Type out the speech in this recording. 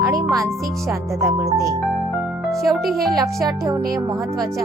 आणि मानसिक शांतता मिळते. शेवटी हे लक्षात ठेवणे महत्त्वाचे.